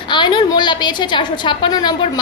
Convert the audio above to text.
আইনুল মোল্লা পেয়েছে 456 নম্বর।